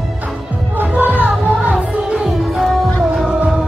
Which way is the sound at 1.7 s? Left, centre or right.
Centre.